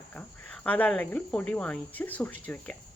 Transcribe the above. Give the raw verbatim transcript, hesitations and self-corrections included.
അതല്ലെങ്കിൽ പൊടി വാങ്ങിച്ച് സൂക്ഷിച്ചു വെക്കാം.